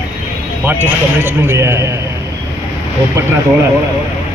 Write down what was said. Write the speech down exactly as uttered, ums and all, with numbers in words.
Marxist கம்யூனிஸ்டினுடைய ஒப்பற்ற தோழர்.